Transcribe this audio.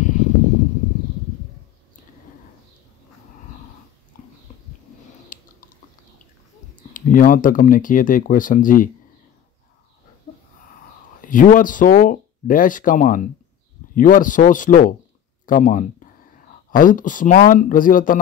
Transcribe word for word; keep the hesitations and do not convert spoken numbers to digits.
यहाँ तक हमने किए थे question ji. You are so dash come on, you are so slow come on. हज़रत उस्मान रज़ी।